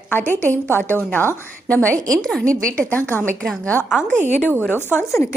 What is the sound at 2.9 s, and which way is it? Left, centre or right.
Speech, left.